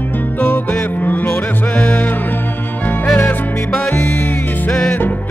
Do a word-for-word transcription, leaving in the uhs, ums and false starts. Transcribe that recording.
De florecer, eres mi país.